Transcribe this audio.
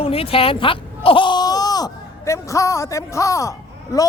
ลูกนี้แทนพัก โอ้โห เต็มข้อเต็มข้อโล